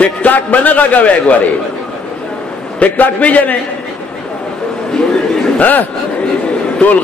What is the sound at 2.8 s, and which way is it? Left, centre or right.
Speech, left.